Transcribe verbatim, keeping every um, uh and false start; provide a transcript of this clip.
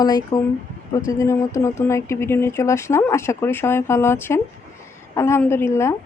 আলাইকুম। প্রতিদিনের মতো নতুন একটি ভিডিও নিয়ে চলে আসলাম। আশা করি সবাই ভালো আছেন। আলহামদুলিল্লাহ।